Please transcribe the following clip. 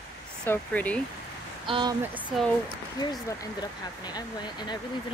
So pretty. So here's what ended up happening. I went and I really didn't